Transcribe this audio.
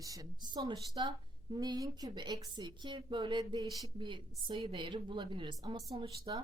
Düşün. Sonuçta n'in kübü eksi 2 böyle değişik bir sayı değeri bulabiliriz. Ama sonuçta